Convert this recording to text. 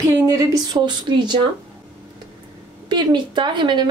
Peyniri bir soslayacağım. Bir miktar hemen hemen.